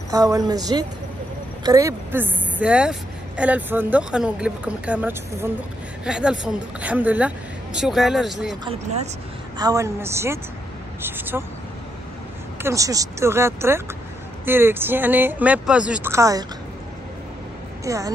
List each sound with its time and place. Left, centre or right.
0.1 s a woman's voice: centre
8.6 s speech: right
9.6 s speech: centre
12.6 s speech: centre
17.8 s speech: centre